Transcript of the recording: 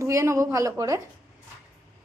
ধুয়ে নেবো ভালো করে।